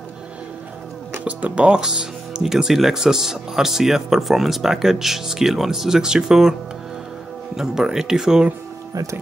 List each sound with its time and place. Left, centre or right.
1.2 s speech: right
7.5 s speech: centre